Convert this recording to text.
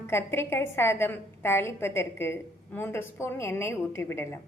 கத்திரிக்காய் சாதம் தாளிப்பதற்கு 3 ஸ்பூன் எண்ணெய் ஊற்றிவிடலாம்.